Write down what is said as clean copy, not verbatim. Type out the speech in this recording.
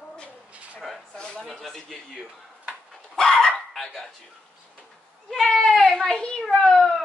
All right, so let me get you. I got you. Yay, my hero!